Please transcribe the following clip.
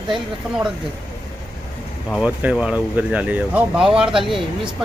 जाईल, पण वाढत जाईल. भावात काही वाढ वगैरे झाली आहे? हो, भाववाढ झाली आहे 20.